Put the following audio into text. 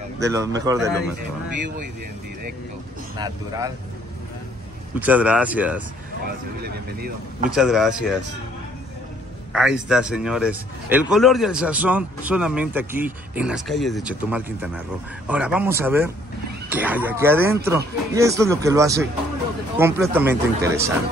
De lo mejor de lo mejor. En vivo y en directo, natural. Muchas gracias. Para servirle, bienvenido. Muchas gracias. Ahí está, señores. El color y el sazón solamente aquí en las calles de Chetumal, Quintana Roo. Ahora vamos a ver qué hay aquí adentro. Y esto es lo que lo hace completamente interesante.